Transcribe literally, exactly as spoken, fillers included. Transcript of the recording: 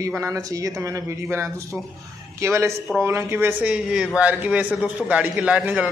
बनाना चाहिए, तो मैंने वीडियो बनाया दोस्तों। केवल इस प्रॉब्लम की वजह से, ये वायर की वजह से दोस्तों गाड़ी की लाइट नहीं जल।